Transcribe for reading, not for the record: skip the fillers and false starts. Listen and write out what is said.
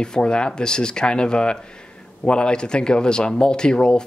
For that, this is kind of a what I like to think of as a multi-role.